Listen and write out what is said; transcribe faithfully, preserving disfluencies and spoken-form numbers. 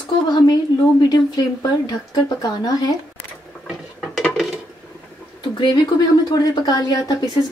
इसको अब हमें लो मीडियम फ्लेम पर ढककर पकाना है। तो ग्रेवी को भी हमने थोड़ी देर पका लिया था, पीसेस।